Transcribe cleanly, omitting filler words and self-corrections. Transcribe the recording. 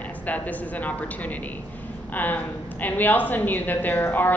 That this is an opportunity. And we also knew that there are